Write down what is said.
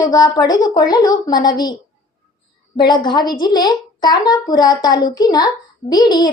ಉಪಯೋಗ ಪಡೆದುಕೊಳ್ಳಲು ಮನವಿ. ಬೆಳಗಾವಿ ಜಿಲ್ಲೆ ಖಾನಾಪುರ ತಾಲೂಕಿನ ಬಿಡಿ.